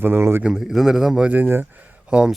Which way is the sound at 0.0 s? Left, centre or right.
Right.